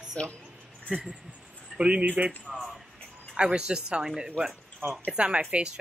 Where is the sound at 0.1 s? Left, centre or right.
Left.